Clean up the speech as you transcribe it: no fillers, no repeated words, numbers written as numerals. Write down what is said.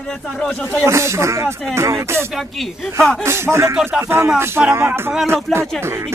Desarrollo, soy el mejor que hace el MTF aquí. Ja, mando corta fama para apagar los flashes y